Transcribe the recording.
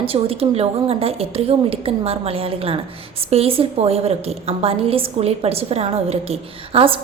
ചോദിക്കും, ലോകം കണ്ട എത്രയോ മിടുക്കന്മാർ മലയാളികളാണ്. സ്പേസിൽ പോയവരൊക്കെ അംബാനിയുടെ സ്കൂളിൽ പഠിച്ചവരാണോ ഇവരൊക്കെ? ആ.